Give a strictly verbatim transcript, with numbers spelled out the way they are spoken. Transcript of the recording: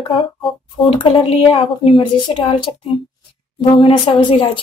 का food colour लिया, आप अपनी मर्ज़ी से डाल सकते हैं। दो मैंने सब्ज़ इलायची।